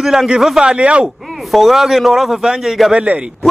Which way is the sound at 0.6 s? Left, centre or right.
Right.